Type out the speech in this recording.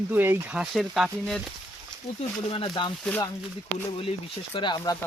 কিন্তু এই ঘাসের কাটিনের প্রচুর পরিমাণে দাম ছিল। আমি যদি খুলে বলি, বিশেষ করে আমরা।